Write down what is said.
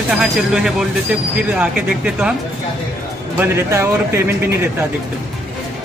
हाँ चल है बोल देते, फिर आके देखते तो हम बंद रहता है और पेमेंट भी नहीं रहता अधिकतर।